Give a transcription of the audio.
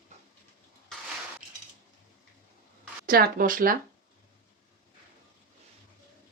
Chaat masala.